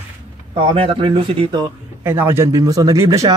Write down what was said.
So kami na tatlo yung Lucy dito. And ako dyan, Bimo. So nag-leave na siya.